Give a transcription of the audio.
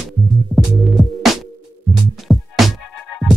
(no speech)